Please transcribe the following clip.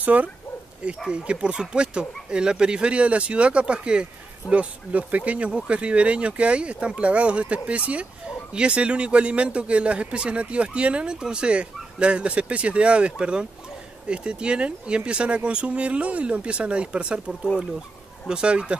Y que por supuesto en la periferia de la ciudad capaz que los pequeños bosques ribereños que hay están plagados de esta especie y es el único alimento que las especies nativas tienen, entonces las especies de aves, perdón, tienen y empiezan a consumirlo y lo empiezan a dispersar por todos los hábitats.